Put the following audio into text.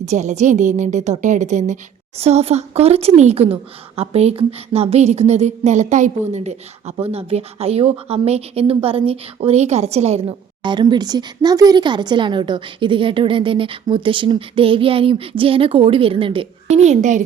ജലജ എന്ത് ചെയ്യുന്നുണ്ട്, തൊട്ടടുത്ത് നിന്ന് സോഫ കുറച്ച് നീക്കുന്നു. അപ്പോഴേക്കും നവ്യ ഇരിക്കുന്നത് നിലത്തായി പോകുന്നുണ്ട്. അപ്പോൾ നവ്യ അയ്യോ അമ്മേ എന്നും പറഞ്ഞ് ഒരേ കരച്ചിലായിരുന്നു. കയറും പിടിച്ച് നവ്യ ഒരു കരച്ചിലാണ് കേട്ടോ. ഇത് കേട്ട ഉടൻ തന്നെ മുത്തശ്ശനും ദേവയാനിയും ജയനൊക്കെ ഓടി വരുന്നുണ്ട്. ഇനി എന്തായിരിക്കും?